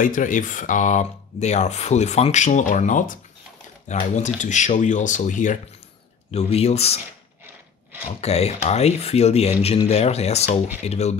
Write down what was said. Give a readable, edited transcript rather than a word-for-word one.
Later if they are fully functional or not. And I wanted to show you also here the wheels. Okay, I feel the engine there, yeah, so it will